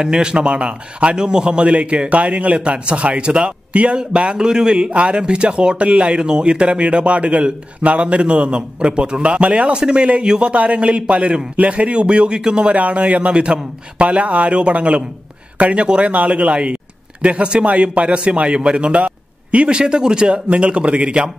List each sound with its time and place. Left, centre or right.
0.0 s speech: right
12.7 s a man's voice: right